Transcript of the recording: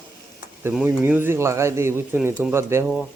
তো মুই মিউজিক লাগাই দিই, বুঝছো নি? তোমরা দেখো।